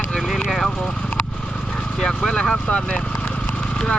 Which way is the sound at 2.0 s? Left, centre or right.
Centre.